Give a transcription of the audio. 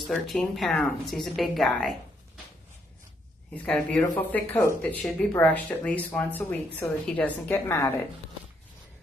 13 pounds. He's a big guy. He's got a beautiful thick coat that should be brushed at least once a week so that he doesn't get matted.